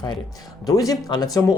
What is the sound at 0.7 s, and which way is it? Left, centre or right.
Speech, left.